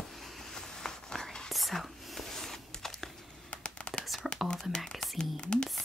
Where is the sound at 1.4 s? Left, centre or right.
Centre.